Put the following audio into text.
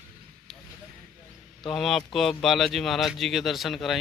तो हम आपको अब बालाजी महाराज जी के दर्शन कराएंगे।